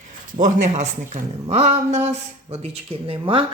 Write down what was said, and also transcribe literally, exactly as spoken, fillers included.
Вогнегасника нема в нас, водички нема.